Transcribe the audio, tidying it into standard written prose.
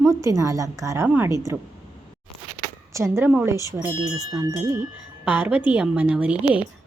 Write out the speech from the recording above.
ಮುತ್ತಿನ ಅಲಂಕಾರ ಮಾಡಿದರು. ಚಂದ್ರಮೌಳೇಶ್ವರ ದೇವಸ್ಥಾನದಲ್ಲಿ ಪಾರ್ವತಿ ಅಮ್ಮನವರಿಗೆ.